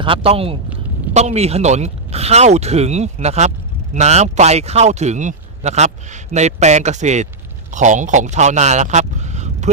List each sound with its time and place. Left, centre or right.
0.0 s a man's voice: right